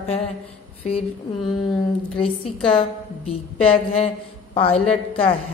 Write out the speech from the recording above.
है, फिर ग्रेसी का बिग बैग है, पायलट का।